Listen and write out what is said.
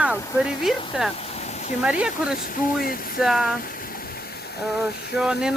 Перевірте, чи Марія користується, що не.